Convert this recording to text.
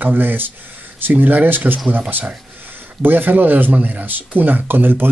Cables similares que os pueda pasar. Voy a hacerlo de dos maneras. Una con el